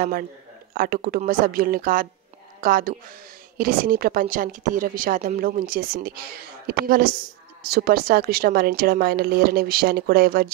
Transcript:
అటు కుటుంబ సభ్యుల్ని కాదు, ఇది సినీ ప్రపంచానికి తీవ్ర విషాదంలో ముంచేసింది. ఇటీవల సూపర్ స్టార్ కృష్ణ మరణించడం, ఆయన లేరనే విషయాన్ని కూడా ఎవరు.